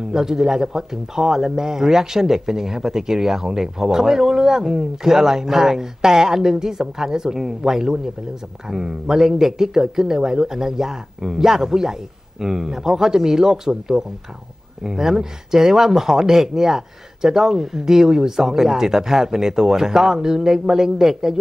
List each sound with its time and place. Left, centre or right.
0.1 s speech: centre